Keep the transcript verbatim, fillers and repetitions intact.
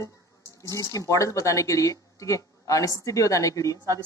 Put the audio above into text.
किसी चीज़ की इंपॉर्टेंस बताने के लिए, ठीक है, नेसेसिटी बताने के लिए, साथ ही।